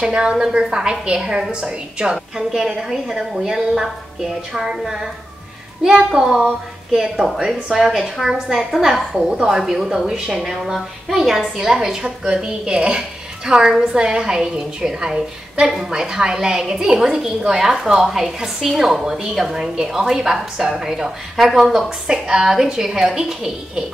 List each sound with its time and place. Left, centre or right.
0.0 s a woman's voice: centre
2.5 s a woman's voice: centre